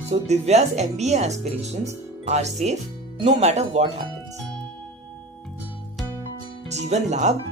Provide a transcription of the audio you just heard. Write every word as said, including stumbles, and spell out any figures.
So Divya's M B A aspirations are safe no matter what happens. Jeevan Labh.